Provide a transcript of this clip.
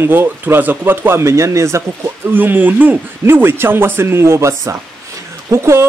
Ngo turaza kuba twamenya neza kuko uyu muntu niwe cyangwa se n'uwo basa, kuko.